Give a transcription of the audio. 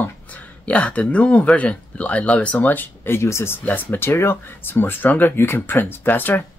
Yeah, the new version, I love it so much. It uses less material, it's more stronger, you can print faster.